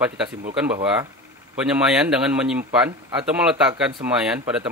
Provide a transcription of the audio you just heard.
Dapat kita simpulkan bahwa penyemaian dengan menyimpan atau meletakkan semaian pada